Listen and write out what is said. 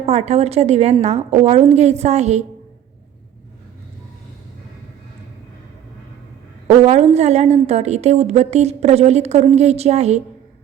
पाठावरच्या दिव्यांना ओवाळून घ्यायचं आहे. ओवाळून झाल्यानंतर इथे उदबत्ती प्रज्वलित करून घ्यायची आहे.